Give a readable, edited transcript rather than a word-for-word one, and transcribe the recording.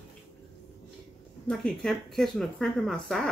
I keep catching a cramp in my side.